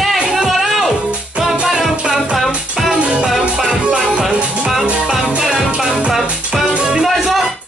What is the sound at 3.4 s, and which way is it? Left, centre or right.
Music, centre.